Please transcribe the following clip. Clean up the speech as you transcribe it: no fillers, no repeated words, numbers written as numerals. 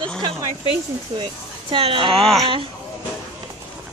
Let's cut my face into it. Ta-da!